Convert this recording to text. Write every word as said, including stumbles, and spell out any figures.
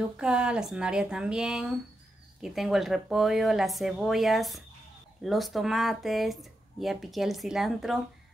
Yuca, la zanahoria también. Aquí tengo el repollo, las cebollas, los tomates, ya piqué el cilantro.